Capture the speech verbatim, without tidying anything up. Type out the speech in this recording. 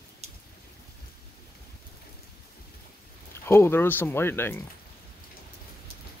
Oh, there was some lightning.